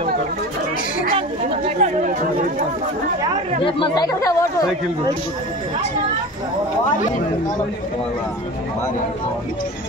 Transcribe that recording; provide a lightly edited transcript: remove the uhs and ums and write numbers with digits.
రేపు మన cycle vote.